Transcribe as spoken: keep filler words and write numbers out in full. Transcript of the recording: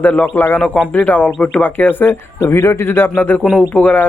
Lock লাগানো complete, আর অল্প একটু বাকি আছে। তো ভিডিওটি যদি আপনাদের কোনো উপকার।